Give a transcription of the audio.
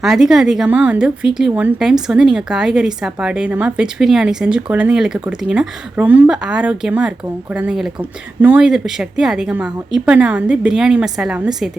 அதிகமாக வந்து weekly one times வந்து நீங்கள் காய்கறி சாப்பாடு இந்த மாதிரி வெஜ் பிரியாணி செஞ்சு குழந்தைங்களுக்கு கொடுத்தீங்கன்னா ரொம்ப ஆரோக்கியமாக இருக்கும். குழந்தைங்களுக்கும் நோய் எதிர்ப்பு சக்தி அதிகமாகும். இப்போ நான் வந்து பிரியாணி மசாலா வந்து சேர்த்து.